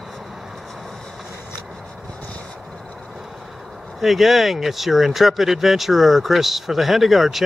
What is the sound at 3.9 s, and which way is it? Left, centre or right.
Speech, centre.